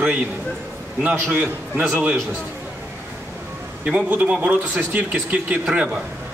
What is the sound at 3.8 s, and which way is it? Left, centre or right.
A man's voice, centre.